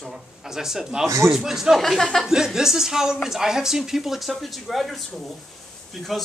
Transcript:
So, as I said, loud voice wins. No, this is how it wins. I have seen people accepted to graduate school because